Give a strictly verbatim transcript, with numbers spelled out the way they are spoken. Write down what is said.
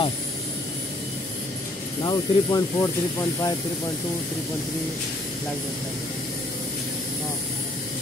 Now three point four, three point five, three point two, three point three, like that. Like that. Ah.